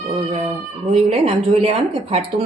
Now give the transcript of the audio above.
લોયું લઈને આમ જોઈ લેવાનું કે ફાટતું.